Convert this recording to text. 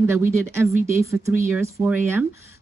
That we did every day for 3 years, 4 a.m.